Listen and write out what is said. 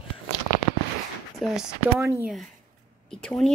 Gastonia. Etonia.